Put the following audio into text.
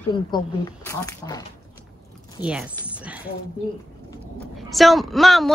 Think of it papa. Yes. So, Mom,